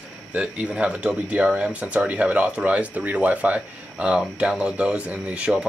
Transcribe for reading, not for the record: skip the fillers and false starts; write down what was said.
that even have Adobe DRM, since I already have it authorized, the Rita Wi-Fi. Download those and they show up.